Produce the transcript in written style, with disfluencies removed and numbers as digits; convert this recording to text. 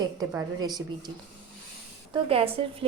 দেখতে পারো রেসিপিটি। তো গ্যাসের